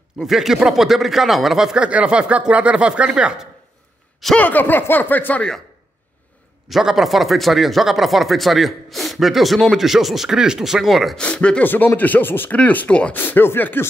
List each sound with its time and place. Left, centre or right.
0.2 s speech: centre
4.4 s speech: left
6.7 s speech: centre
11.1 s speech: centre
11.6 s speech: left